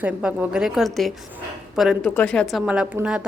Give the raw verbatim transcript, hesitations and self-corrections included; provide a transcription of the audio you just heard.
स्वयंपाक वगैरे करते. परंतु कशाचं मला पुन्हा.